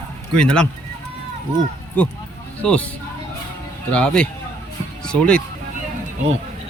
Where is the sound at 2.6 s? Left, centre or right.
Centre.